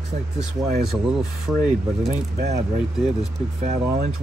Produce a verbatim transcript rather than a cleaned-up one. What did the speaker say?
Looks like this wire is a little frayed, but it ain't bad right there. This big fat orange.